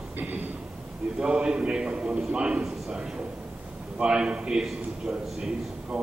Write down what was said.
The ability to make up one's mind is essential. The volume of cases a judge sees,